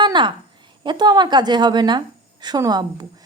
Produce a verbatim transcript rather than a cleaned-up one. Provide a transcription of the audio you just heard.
না, এ তো আমার কাজে হবে না। শোনো আব্বু।